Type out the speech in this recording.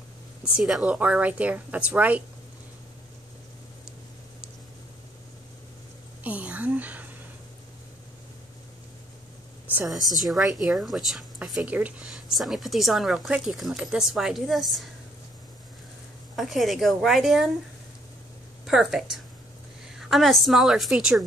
See that little R right there? That's right. And so this is your right ear, which I figured. So let me put these on real quick. You can look at this while I do this. Okay, they go right in. Perfect. I'm a smaller featured